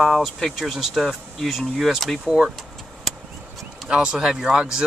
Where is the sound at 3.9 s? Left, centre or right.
Centre.